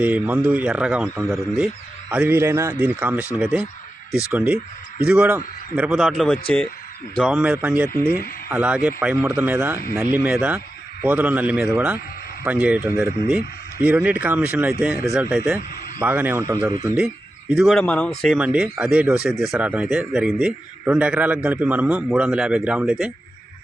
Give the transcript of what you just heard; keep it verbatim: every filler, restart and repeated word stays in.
మందు ఎర్రగా ఉండటం జరుగుతుంది. అది వీలైనా దీని కాంబినేషన్కి అయితే తీసుకోండి. ఇది కూడా మిరపతోటలో వచ్చే దోమ మీద పనిచేస్తుంది. అలాగే పై ముడత మీద, నల్లి మీద, పూతల నల్లి మీద కూడా పనిచేయటం జరుగుతుంది. ఈ రెండింటి కాంబినేషన్లో అయితే రిజల్ట్ అయితే బాగానే ఉండటం జరుగుతుంది. ఇది కూడా మనం సేమ్ అండి, అదే డోసేజ్ తీసుకురావడం అయితే జరిగింది. రెండు ఎకరాలకు కలిపి మనము మూడు వందల యాభై గ్రాములు అయితే.